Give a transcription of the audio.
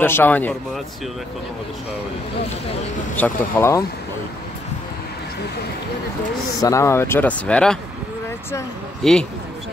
Dešavanje. Informaciju, neko novo dešavanje. Svakako, hvala vam. Sa nama večeras Vera. I?